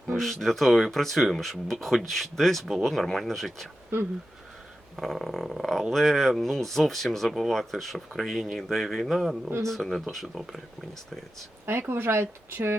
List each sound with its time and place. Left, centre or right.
0.2 s speech: centre
4.9 s speech: centre
11.6 s speech: right